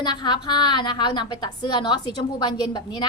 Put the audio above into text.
นะคะ ผ้านะคะนำไปตัดเสื้อเนาะสีชมพูบานเย็นแบบนี้นะ